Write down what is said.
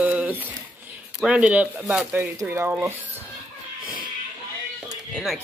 Rounded up about $33. And I